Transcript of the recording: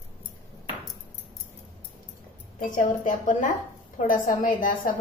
त्याच्यावरती आपण ना थोडासा मैदा असा.